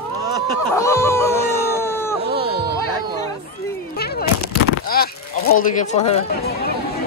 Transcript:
Ah, I'm holding it for her.